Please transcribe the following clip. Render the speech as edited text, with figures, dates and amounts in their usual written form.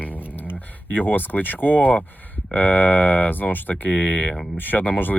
його з Кличко. Знову ж таки, ще одна можливість.